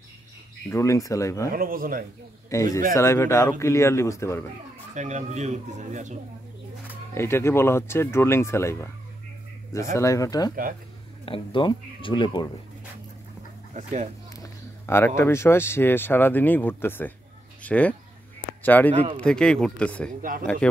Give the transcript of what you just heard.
ড্রোলিং saliva, এই যে স্যালাইভাটা আরো ক্লিয়ারলি বুঝতে পারবেন। এইটাকে বলা হচ্ছে ড্রোলিং স্যালাইভা, যে স্যালাইভাটা একদম ঝুলে পড়বে। আর একটা বিষয়, সে সারাদিনই ঘুরতেছে, সে চারিদিক থেকেই ঘুরতেছে। একে।